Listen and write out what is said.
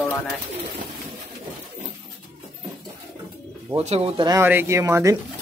उड़ाना है। बहुत से कबूतर हैं। और एक ये मादिन।